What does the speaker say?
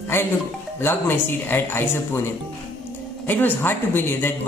I locked my seat at IISER Pune. It was hard to believe that